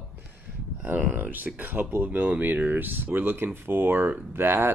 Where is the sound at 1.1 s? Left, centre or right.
Right.